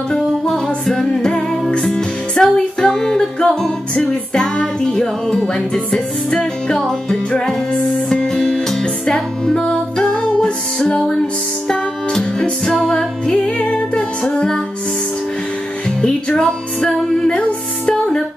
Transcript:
Was the next. So he flung the gold to his daddy-o, and his sister got the dress. The stepmother was slow and stout, and so appeared at last. He dropped the millstone.